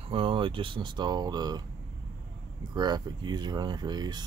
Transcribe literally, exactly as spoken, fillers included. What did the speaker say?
Well, I just installed a graphic user interface.